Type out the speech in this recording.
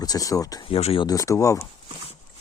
Про цей сорт. Я вже його дегустував.